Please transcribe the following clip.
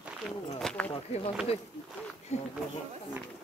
Сладкой водой.